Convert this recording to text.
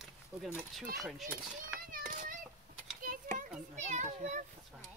We're going to make two trenches. And that's fine.